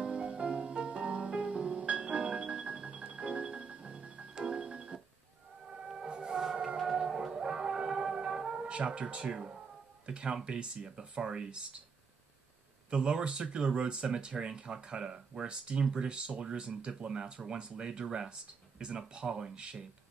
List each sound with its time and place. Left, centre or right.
0.0 s music: right
5.7 s a sound: right
6.8 s music: centre
10.0 s speech: right
12.9 s speech: right